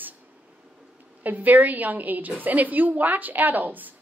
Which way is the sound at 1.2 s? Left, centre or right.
Right.